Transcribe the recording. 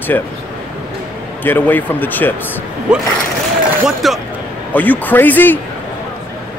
Tip. Get away from the chips. What? What the? Are you crazy?